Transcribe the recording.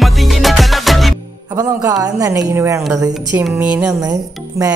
അപ്പോൾ നമുക്ക് ആദ്യം തന്നെ ഇതിന് വേണ്ടത് ചെമ്മീനൊന്ന്.